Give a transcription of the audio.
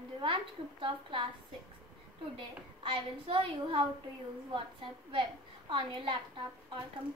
Devansh Gupta of class 6. Today I will show you how to use WhatsApp Web on your laptop or computer.